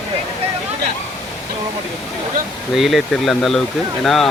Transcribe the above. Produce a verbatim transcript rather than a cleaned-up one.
வெயிலே தெரியல அந்த அளவுக்கு. ஏன்னா.